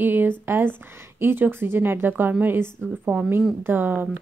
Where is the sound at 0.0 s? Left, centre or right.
Right.